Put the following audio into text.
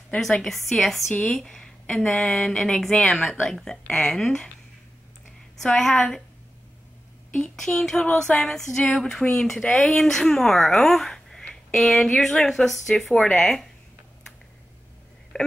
There's like a CST and then an exam at like the end. So I have 18 total assignments to do between today and tomorrow. And usually I'm supposed to do 4 a day.